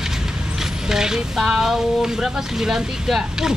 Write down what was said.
Dari tahun berapa? 93.